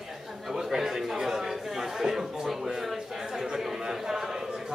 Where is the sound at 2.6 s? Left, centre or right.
Centre.